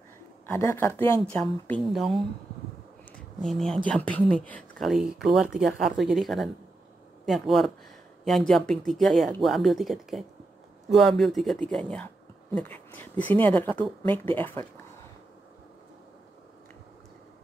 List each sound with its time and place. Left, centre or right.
0.5 s speech: centre